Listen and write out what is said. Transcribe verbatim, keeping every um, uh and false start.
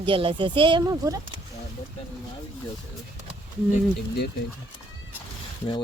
ગયેલા છે છે એમાં ભૂરા. આ બટનમાં આવી ગયો છે, એક એક દેખાય છે. મેં.